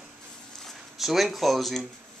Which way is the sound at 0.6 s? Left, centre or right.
Centre.